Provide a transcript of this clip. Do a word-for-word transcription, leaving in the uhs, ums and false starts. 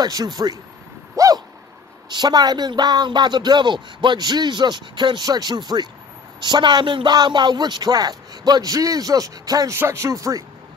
Set you free. Woo! Somebody been bound by the devil, but Jesus can set you free. Somebody been bound by witchcraft, but Jesus can set you free.